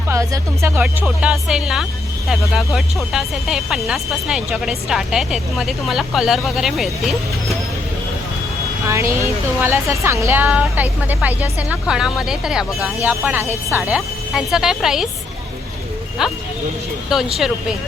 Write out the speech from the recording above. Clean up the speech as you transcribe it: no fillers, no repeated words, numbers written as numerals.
जर तुमचा घट छोटा असेल ना, तर बघा, घट छोटा असेल तर हे 50पासून यांच्याकडे स्टार्ट आहे. त्यामध्ये तुम्हाला कलर वगैरे मिळतील. आणि तुम्हाला जर चांगल्या टाईपमध्ये पाहिजे असेल ना खणामध्ये, तर ह्या बघा, ह्या पण आहेत साड्या. ह्यांचं काय प्राईस? हां, 200 रुपये.